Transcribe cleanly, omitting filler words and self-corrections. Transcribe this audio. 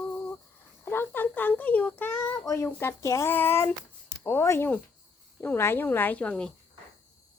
น้องตังตังก็อยู่ครับ โอ้ยยุงกัดแขน โอ้ยยุง ยุงหลายยุงหลายช่วงนี้